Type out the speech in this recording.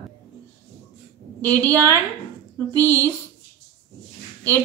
Lady earn rupees.